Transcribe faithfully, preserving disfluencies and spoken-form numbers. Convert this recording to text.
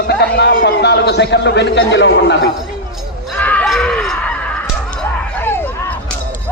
కన్నా పద్నాలుగు సెకండ్లు వెనుకంజలో ఉన్నవి.